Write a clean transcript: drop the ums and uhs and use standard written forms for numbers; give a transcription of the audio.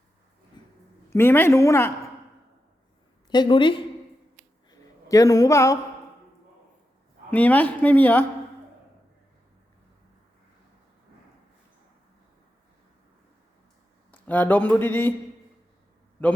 มีไหมหนูน่ะ เช็คดูดิ เจอหนูเปล่า มีไหม ไม่มีเหรอ ดมดูดีๆ ดม